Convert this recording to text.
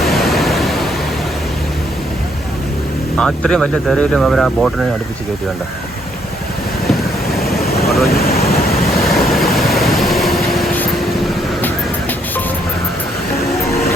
അത്രയും വലിയ തിരയിലും അവർ ആ ബോട്ടിനെ അടുപ്പിച്ച് കയറ്റി കണ്ട.